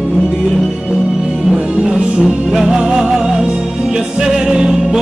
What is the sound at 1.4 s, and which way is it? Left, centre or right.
Music, centre.